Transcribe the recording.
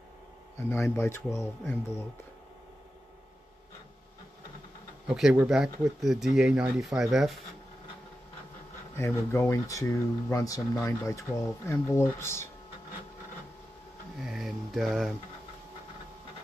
A 9x12 envelope. Okay, we're back with the DA95F, and we're going to run some 9x12 envelopes. And